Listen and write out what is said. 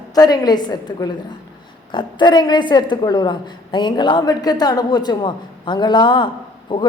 கர்த்தர் எங்களை சேர்த்துக் கொள்கிறார். கர்த்தர் எங்களை சேர்த்துக் கொள்கிறார். நாங்கள் எங்கெல்லாம் வெட்கத்தை அனுபவிச்சோமோ அங்கெல்லாம் புகழ்.